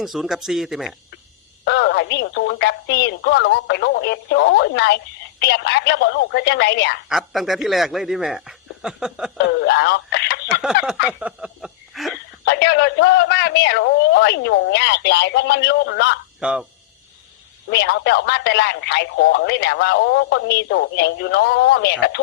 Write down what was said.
0 กับ 4 ติแม่ เออ ให้วิ่ง 0 กับ 4 ตัวเราไปลงเอฟ โอ้ย นาย เตรียมอัดแล้วบ่ลูก คือจังไดเนี่ย อัดตั้งแต่ที่แรกเลยดิแม่ เออ เอา เขาเจ้าเราโทรมาแม่ โอ้ย ยุ่งยากหลาย เพราะมันล่มเนาะ ครับ แม่เอาแต่ออกมาแต่ร้านขายของเลยเนี่ย ว่า โอ้ คนมีโชคหยังอยู่เนาะ แม่ก็โท